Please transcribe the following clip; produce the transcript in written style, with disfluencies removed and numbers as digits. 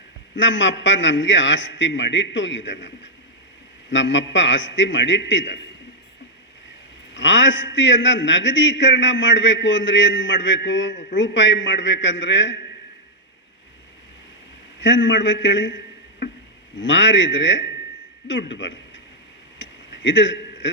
ನಮ್ಮಪ್ಪ ನಮಗೆ ಆಸ್ತಿ ಮಾಡಿಟ್ಟು ಹೋಗಿದ್ದಾನಪ್ಪ, ನಮ್ಮಪ್ಪ ಆಸ್ತಿ ಮಾಡಿಟ್ಟಿದ್ದಾನೆ. ಆಸ್ತಿಯನ್ನು ನಗದೀಕರಣ ಮಾಡಬೇಕು ಅಂದರೆ ಏನು ಮಾಡಬೇಕು? ರೂಪಾಯಿ ಮಾಡಬೇಕಂದ್ರೆ ಏನು ಮಾಡ್ಬೇಕು ಹೇಳಿ? ಮಾರಿದರೆ ದುಡ್ಡು ಬರುತ್ತೆ. ಇದು.